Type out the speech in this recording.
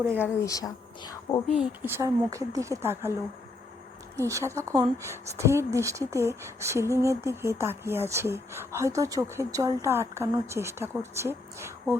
পড়ে গেল ঈশা। অভিক ঈশার মুখের দিকে তাকালো। ঈশা তখন স্থির দৃষ্টিতে সিলিংয়ের দিকে তাকিয়ে আছে, হয়তো চোখের জলটা আটকানোর চেষ্টা করছে।